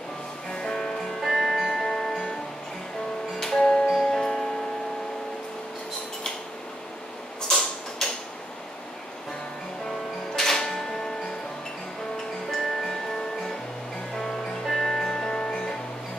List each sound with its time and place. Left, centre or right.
0.5 s music: centre
1.2 s music: centre
3.5 s music: centre
7.4 s a sound: centre
9.8 s music: centre
14.7 s music: centre
15.0 s music: centre